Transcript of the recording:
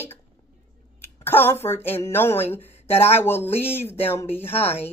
Comfort in knowing that I will leave them behind.